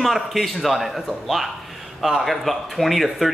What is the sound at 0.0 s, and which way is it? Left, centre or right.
Speech, centre.